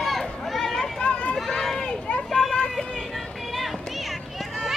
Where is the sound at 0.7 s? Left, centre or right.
Left.